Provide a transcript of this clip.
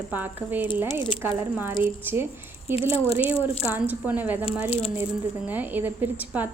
பார்க்கவே இல்லை. இது கலர் மாறிடுச்சு. இதில் ஒரே ஒரு காஞ்சி போன விதை மாதிரி ஒன்று இருந்ததுங்க. இதை பிரித்து.